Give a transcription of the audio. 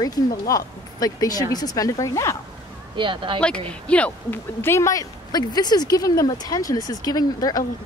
Breaking the law. Like, they should be suspended right now. Yeah, I agree. Like, you know, they might, like, this is giving them attention. This is giving their